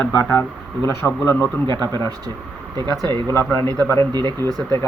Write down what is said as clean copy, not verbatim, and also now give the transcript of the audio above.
Butter, এগুলো সবগুলো নতুন গেটআপের আসছে, ঠিক আছে? এগুলো আপনারা নিতে পারেন, ডিরেক্ট ইউএসএ থেকে।